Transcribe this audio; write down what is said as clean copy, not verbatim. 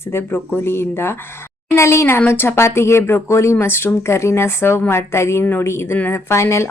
ಇದೆ ಬ್ರೊಕೋಲಿಯಿಂದ. ಫೈನಲಿ ನಾನು ಚಪಾತಿಗೆ ಬ್ರೊಕೋಲಿ ಮಶ್ರೂಮ್ ಕರ್ರಿನ ಸರ್ವ್ ಮಾಡ್ತಾ ಇದ್ದೀನಿ ನೋಡಿ. ಇದನ್ನ ಫೈನಲ್.